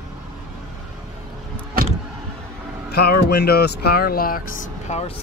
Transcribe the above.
Power windows, power locks, power.